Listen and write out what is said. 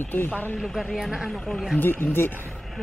Ito eh. Parang lugar yan na ano, kuya. Hindi, hindi.